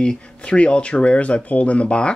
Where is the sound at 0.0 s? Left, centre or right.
Centre.